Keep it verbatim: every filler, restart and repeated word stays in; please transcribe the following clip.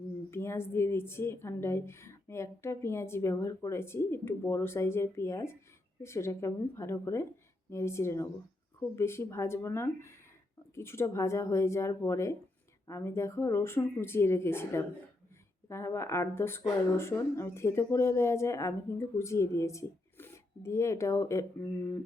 পেঁয়াজ দিয়ে দিচ্ছি। এখানটায় আমি একটা পেঁয়াজই ব্যবহার করেছি, একটু বড় সাইজের পেঁয়াজ, সেটাকে আমি ভালো করে নেড়ে চেড়ে নেবো। খুব বেশি ভাজবো না, কিছুটা ভাজা হয়ে যাওয়ার পরে আমি দেখো রসুন কুচিয়ে রেখেছিলাম, এখানে আবার আট দশ কোয়া রসুন আমি থেতো করেও দেওয়া যায়, আমি কিন্তু কুচিয়ে দিয়েছি। দিয়ে এটাও।